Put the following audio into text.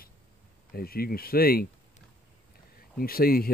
As you can see,